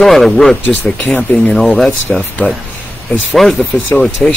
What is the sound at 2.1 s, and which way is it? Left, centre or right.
Speech, centre.